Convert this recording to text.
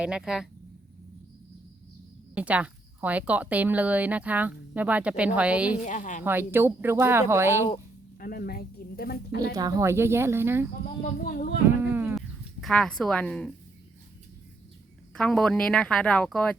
นะคะ นี่จ้ะหอยเกาะเต็มเลยนะคะ ไม่ว่าจะเป็นหอย ไม่มีอาหาร หอยจุ๊บหรือว่าหอย อันนั้นมาให้กินแต่มัน นี่จ้ะหอยเยอะแยะเลยนะ มะม่วงมะม่วงร่วงมันก็กิน ค่ะส่วนข้างบนนี้นะคะ เราก็